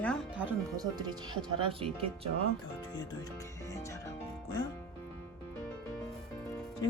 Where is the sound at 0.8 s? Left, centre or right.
Centre.